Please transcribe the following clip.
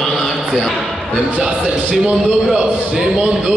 Akcja. Tymczasem Szymon Dubrow. Szymon Dubrow.